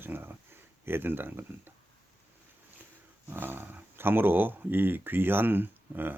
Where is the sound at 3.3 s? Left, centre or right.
Right.